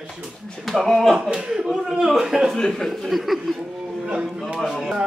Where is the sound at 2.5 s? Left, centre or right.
Centre.